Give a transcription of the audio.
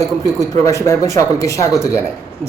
আলাইকুম প্রিয় কুয়েত প্রবাসী ভাই বোন, সকলকে স্বাগত জানাই।